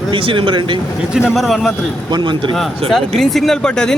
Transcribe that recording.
PC number ఏంటి? HG number 113. 113. Sir, green signal పడ్డది.